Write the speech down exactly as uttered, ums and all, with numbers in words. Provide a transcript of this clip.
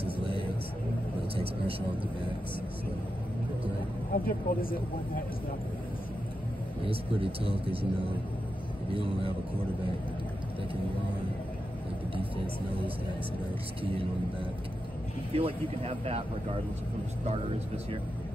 His legs, you know, takes pressure off the backs. So, great. How difficult is it when that is not the case? I mean, it's pretty tough because, you know, if you don't have a quarterback that can run, like the defense knows that, so they'll just key in on the back. Do you feel like you can have that regardless of who the starter is this year?